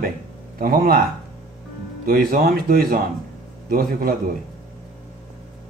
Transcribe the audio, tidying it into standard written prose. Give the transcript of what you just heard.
Então vamos lá. 2 ohms, 2 ohms, 2,2.